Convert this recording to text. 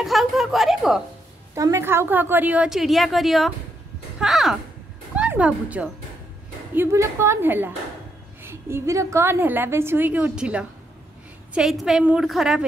ଖାଉ ଖାଉ କରିବ ତମେ, ଖାଉ ଖାଉ କରିବ, ଚିଡ଼ିଆ କରିବ। ହଁ, କ'ଣ ଭାବୁଛ? ୟୁବିର କ'ଣ ହେଲା? ୟୁବିର କ'ଣ ହେଲା? ଏବେ ଶୋଇକି ଉଠିଲ, ସେଇଥିପାଇଁ ମୁଡ୍ ଖରାପ।